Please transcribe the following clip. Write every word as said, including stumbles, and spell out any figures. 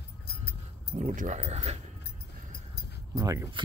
A little drier. Like a